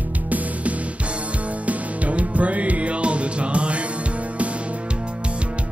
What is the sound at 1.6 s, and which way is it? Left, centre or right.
Music, right.